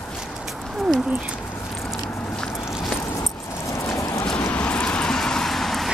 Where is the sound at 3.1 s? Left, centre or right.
Left.